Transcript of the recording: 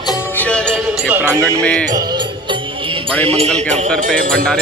के प्रांगण में बड़े मंगल के अवसर पे भंडारे।